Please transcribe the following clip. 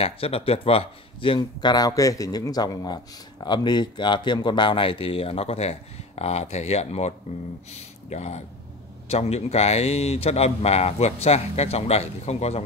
Nhạc rất là tuyệt vời. Riêng karaoke thì những dòng âm ly kiêm con bao này thì nó có thể thể hiện một trong những cái chất âm mà vượt xa các dòng đẩy thì không có dòng.